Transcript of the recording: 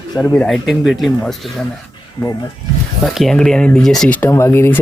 Sir બી writing બી એટલી મસ્ત છે ને, બહુ મસ્ત. બાકી આંગળી એની બીજી સિસ્ટમ વાગી રહી છે.